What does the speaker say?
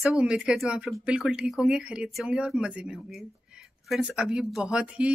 सब उम्मीद करती हूँ आप लोग बिल्कुल ठीक होंगे, खैरियत से होंगे और मज़े में होंगे। फ्रेंड्स, अभी बहुत ही